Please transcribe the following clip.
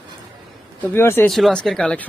তো ভিউয়ার্স, এই ছিল আজকের কালেকশন।